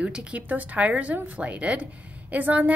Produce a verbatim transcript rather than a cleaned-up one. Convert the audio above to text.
To keep those tires inflated is on that.